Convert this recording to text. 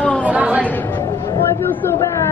Oh, I feel so bad.